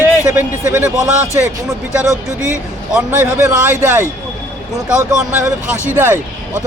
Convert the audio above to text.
77-এ বলা আছে, কোনো বিচারক যদি অন্যায়ভাবে রায় দেয়, কোনো কাউকে অন্যায়ভাবে ফাঁসি দেয় অথবা